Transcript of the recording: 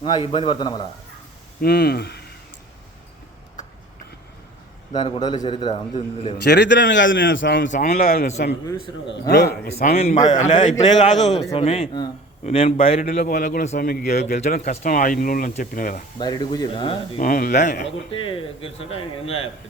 ఇబ్బంది పడుతున్నాం అలా. దానికి ఉండాలి చరిత్ర ఉంది, ఉందిలే, ఉంది. చరిత్ర అని కాదు, నేను స్వామిలో స్వామి ఇప్పుడు స్వామిని లే, ఇప్పుడే కాదు స్వామి, నేను బైరెడ్డిలో వాళ్ళకు కూడా స్వామి గెలిచడం కష్టం ఆ ఇల్లు అని చెప్పిన కదా. బైరెడ్డి గుజి. లే. కొడితే గెలుస్తుంటే ఆయన.